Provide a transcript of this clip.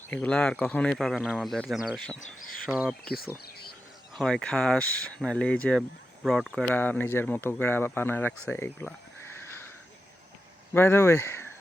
এগুলা আর কখনোই পাবে না আমাদের জেনারেশন। সব কিছু হয় ঘাস, নাহলে এই যে ব্রড করা নিজের মতো করে বানায় রাখছে এইগুলা। By the way.